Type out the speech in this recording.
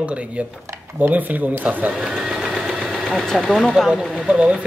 करेगी अब bobbin fill होने के साथ साथ। अच्छा, दोनों काम हो रहे हैं। ऊपर बॉबिन।